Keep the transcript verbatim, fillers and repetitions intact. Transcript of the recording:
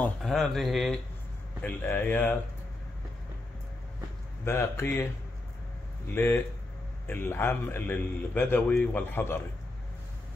هذه الآيات باقية للعام للبدوي والحضري.